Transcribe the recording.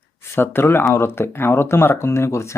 സത്റുൽ ഔറത്ത്, ഔറത്ത് മറക്കുന്നതിനെ കുറിച്ചാണ്.